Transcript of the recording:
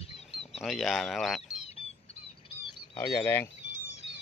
Áo già nè các bạn, áo già đen.